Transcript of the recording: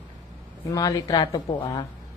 Yung mga litrato po ah.